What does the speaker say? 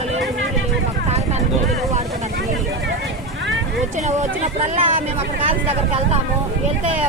లేవు, నీళ్ళు లేవు, మాకు తాగటానికి నీళ్ళు లేవు, వాడుకోవడానికి నీళ్ళు లేవు. వచ్చినప్పుడల్లా మేము అక్కడ ఆఫీస్ దగ్గరికి వెళ్తాము. వెళ్తే.